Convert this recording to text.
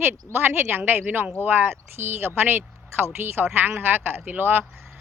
บ่ทันเฮ็ดหยังได้พี่น้องเพราะว่าที่กับบ่ทันได้เข้าที่เข้าทางนะคะก็สิรอ